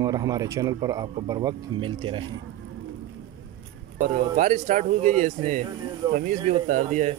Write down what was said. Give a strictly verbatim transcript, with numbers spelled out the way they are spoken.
और हमारे चैनल पर आपको बर वक्त मिलते रहें। और बारिश स्टार्ट हो गई है, इसने कमीज़ भी उतार दिया है।